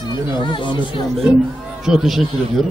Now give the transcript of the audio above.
Yeni ağamız Ahmet Turan Bey'e çok teşekkür ediyorum.